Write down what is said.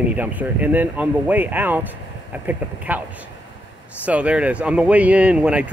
Mini dumpster. And then on the way out, I picked up a couch. So there it is. On the way in, when I